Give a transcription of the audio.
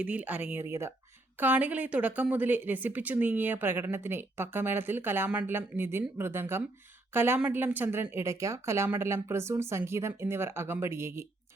വേദിയിൽ അരങ്ങേറിയത്. കാണികളെ തുടക്കം മുതലേ രസിപ്പിച്ചു നീങ്ങിയ പ്രകടനത്തിന് പക്കമേളത്തിൽ കലാമണ്ഡലം നിതിൻ മൃദംഗം, കലാമണ്ഡലം ചന്ദ്രൻ ഇടയ്ക്ക, കലാമണ്ഡലം പ്രസൂൺ സംഗീതം എന്നിവർ അകമ്പടിയേകി.